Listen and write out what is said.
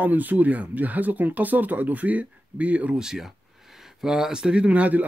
من سوريا، مجهز لكم قصر تقعدوا فيه بروسيا. فاستفيدوا من هذه.